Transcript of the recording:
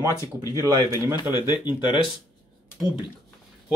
Cu privire la evenimentele de interes public.